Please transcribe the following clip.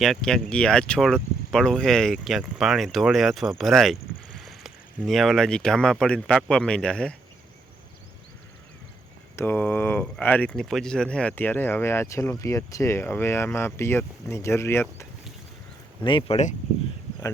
ક્યાંક ક્યાંક જે આછોડ પડવું છે, ક્યાંક પાણી ધોળે અથવા ભરાય, ન્યાવાલા જે ઘામાં પડીને પાકવા માંડ્યા છે. તો આ રીતની પોઝિશન છે અત્યારે. હવે આ છેલ્લું પિયત છે, હવે આમાં પિયતની જરૂરિયાત નહીં પડે.